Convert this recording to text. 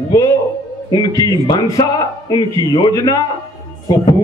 वो उनकी मंशा, उनकी योजना को।